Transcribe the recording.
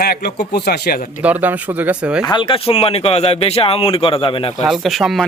হ্যাঁ, 1,85,000 টাকা। দরদামের সুযোগ আছে ভাই? হালকা সম্মানী করা যাবে, বেশি আমুরি করা যাবে না। হালকা সম্মান।